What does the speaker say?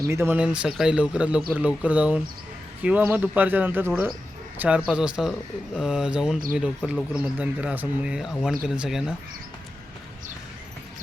मी तर म्हणेन सकाळी लवकरात लवकर लवकर जाऊन किंवा मग दुपारच्या नंतर थोडं 4-5 वाजता जाऊन तुम्ही लवकर लवकर मतदान करा, असं मी आव्हान करेन सगळ्यांना.